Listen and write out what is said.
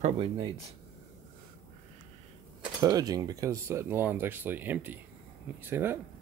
Probably needs purging because that line's actually empty. You see that?